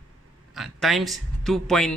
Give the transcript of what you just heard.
Times 2.